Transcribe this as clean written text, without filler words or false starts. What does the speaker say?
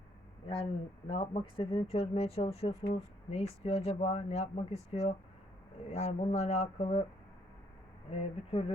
Yani ne yapmak istediğini çözmeye çalışıyorsunuz. Ne istiyor acaba? Ne yapmak istiyor? Yani bununla alakalı bir türlü.